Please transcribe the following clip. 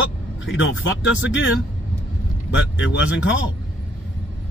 He done fucked us again. But it wasn't called.